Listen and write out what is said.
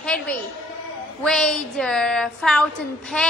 Henry, where the fountain pen?